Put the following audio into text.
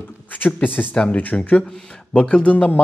Küçük bir sistemdi çünkü. Bakıldığında.